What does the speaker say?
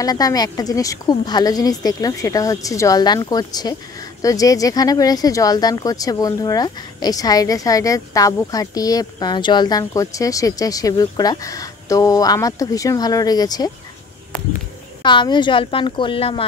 মেলাতে আমি একটা জিনিস খুব ভালো জিনিস দেখলাম, সেটা হচ্ছে জলদান করছে। তো যে যেখানে পেরেছে জলদান করছে বন্ধুরা, এই সাইডে সাইডে তাঁবু খাটিয়ে জলদান করছে স্বেচ্ছাসেবকরা। তো আমার তো ভীষণ ভালো লেগেছে, আমিও জলপান করলাম।